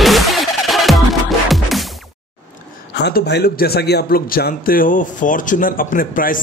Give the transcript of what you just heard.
हाँ तो भाई लोग, जैसा कि आप लोग जानते हो, फॉर्च्यूनर अपने प्राइस।